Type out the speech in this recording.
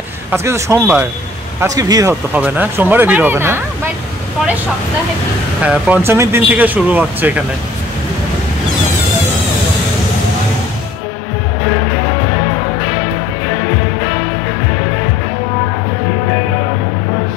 আজকে তো সোমবার, আজকে ভিড় হবে না, সোমবারে ভিড় হবে না, বাট পরের সপ্তাহে। হ্যাঁ, পঞ্চমীর দিন থেকে শুরু হচ্ছে এখানে।